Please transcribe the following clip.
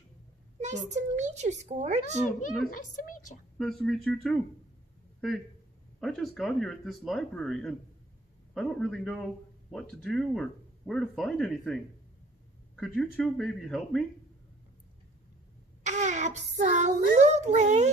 Nice to meet you, Scorch. Oh, yeah, nice to meet you. Nice to meet you too. Hey, I just got here at this library and I don't really know what to do or where to find anything. Could you two maybe help me? Absolutely!